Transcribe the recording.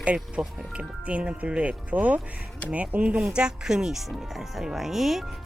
엘프, 이렇게 목뒤 있는 블루 엘프, 그다음에 웅동자 금이 있습니다. 그래서 이 아이.